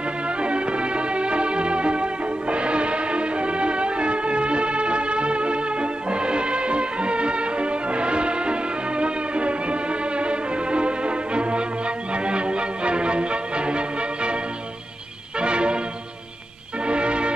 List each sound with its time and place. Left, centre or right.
0.4 s music: right
16.8 s music: right